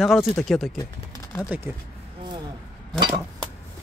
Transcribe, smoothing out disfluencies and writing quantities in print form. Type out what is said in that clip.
ながらついた木やったっけ？何やったっけ？何やった？